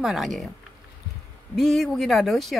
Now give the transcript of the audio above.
아니에요. 미국이나 러시아.